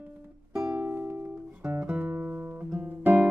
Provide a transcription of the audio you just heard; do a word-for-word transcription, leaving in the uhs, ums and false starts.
(no speech)